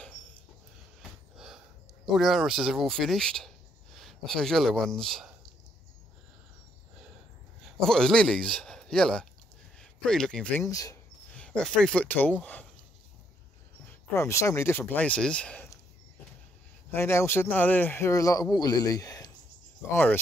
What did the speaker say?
All the irises are all finished. That's those yellow ones. I thought it was lilies, yellow. Pretty looking things. About 3 foot tall. Grown so many different places. And Al said, no, they're like a water lily. Iris.